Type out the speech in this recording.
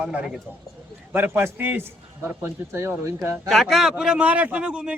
मागणारे घेतो. बरं, 35. बरं, 25चा व्यवहार होईल का? काका, पूरे महाराष्ट्र में घूमेंगे.